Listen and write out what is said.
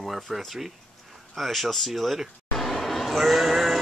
Warfare 3. I shall see you later.